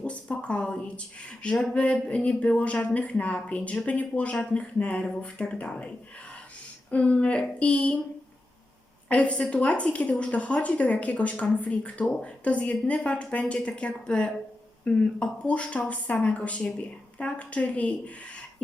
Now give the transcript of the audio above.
Uspokoić, żeby nie było żadnych napięć, żeby nie było żadnych nerwów i tak dalej. I w sytuacji, kiedy już dochodzi do jakiegoś konfliktu, to zjednywacz będzie tak jakby opuszczał samego siebie, tak? Czyli